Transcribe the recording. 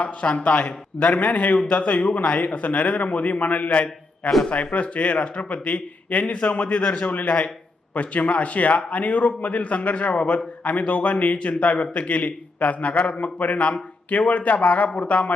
शांत आहेत. दरम्यान हे युद्धाचं युग नाही असं नरेंद्र मोदी म्हणालेले आहेत. याला सायप्रसचे राष्ट्रपती यांनी सहमती दर्शवलेली आहे. पश्चिम आशिया आणि युरोपमधील संघर्षाबाबत आम्ही दोघांनी चिंता व्यक्त केली. त्यास नकारात्मक परिणाम केवळ त्या भागापुरता.